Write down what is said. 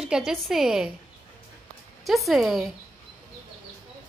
Jesse, Jesse.